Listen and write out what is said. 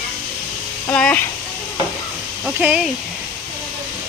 อะไรอะโอเค